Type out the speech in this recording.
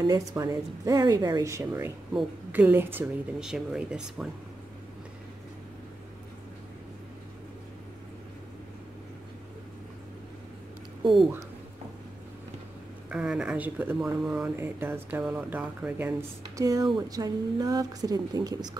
And this one is very, very shimmery, more glittery than shimmery, this one. Ooh. And as you put the monomer on, it does go a lot darker again still, which I love because I didn't think it was